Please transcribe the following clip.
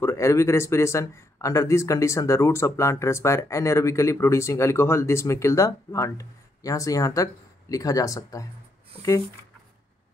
For aerobic respiration. Under this condition the roots of plant respire anaerobically producing alcohol. This may kill the plant. यहाँ से यहाँ तक लिखा जा सकता है। ओके।